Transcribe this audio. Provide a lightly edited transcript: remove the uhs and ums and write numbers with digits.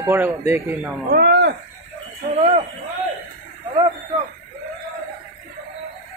করে দেখি না।